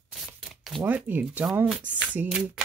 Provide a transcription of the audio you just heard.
What you don't see